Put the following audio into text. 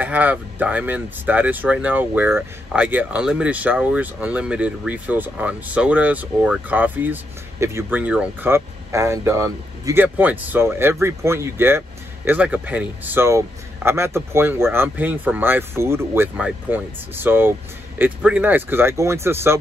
I have diamond status right now where I get unlimited showers, unlimited refills on sodas or coffees if you bring your own cup, and you get points. So every point you get is like a penny. So I'm at the point where I'm paying for my food with my points. So it's pretty nice because I go into